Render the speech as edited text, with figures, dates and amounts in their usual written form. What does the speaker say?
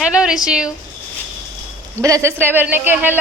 Hello રિશિવ, બધા સબસ્ક્રાઈબરને કે hello.